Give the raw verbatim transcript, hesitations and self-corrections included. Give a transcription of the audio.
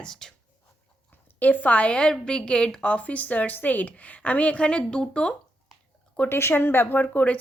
A fire brigade officer said. আমি এখানে দুটো কোটেশন ব্যবহার করেছি।